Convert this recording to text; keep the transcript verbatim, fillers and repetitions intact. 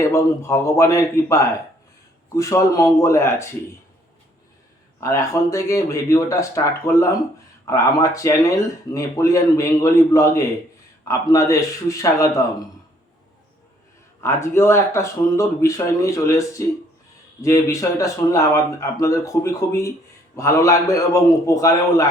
এবং ভগবানের কৃপায় কুশল মঙ্গলে আছি। আর এখন থেকে ভিডিওটা স্টার্ট করলাম। আর আমার চ্যানেল নেপোলিয়ন বেঙ্গলি ব্লগে আপনাদের সুস্বাগতম। আজকেও একটা সুন্দর বিষয় নিয়ে চলে এসেছি, যে বিষয়টা শুনলে আমার আপনাদের খুবই খুবই ভালো লাগবে এবং উপকারেও লাগবে।